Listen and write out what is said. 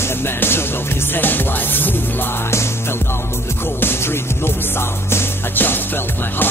A man turned off his headlights, moonlight fell down on the cold street, no sounds. I just felt my heart.